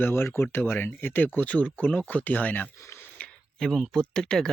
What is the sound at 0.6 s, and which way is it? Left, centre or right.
Speech, left.